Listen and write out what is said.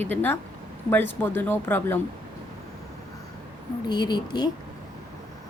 ಇದನ್ನು ಬಳಸ್ಬೋದು, no problem. ನೋಡಿ, ಈ ರೀತಿ.